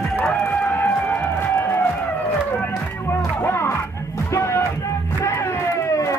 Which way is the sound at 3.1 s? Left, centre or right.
Left.